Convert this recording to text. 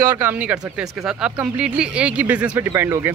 और काम नहीं कर सकते इसके साथ, आप कंप्लीटली एक ही बिजनेस पे डिपेंड हो गए।